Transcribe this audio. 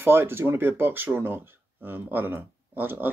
Fight? Does he want to be a boxer or not? I don't know. I